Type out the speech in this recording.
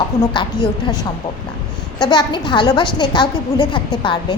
কখনো কাটিয়ে ওঠা সম্ভব না। তবে আপনি ভালোবাসলে কাউকে ভুলে থাকতে পারবেন।